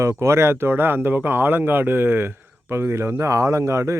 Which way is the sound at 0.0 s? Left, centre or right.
Right.